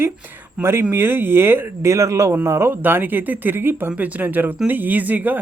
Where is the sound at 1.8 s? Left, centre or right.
Right.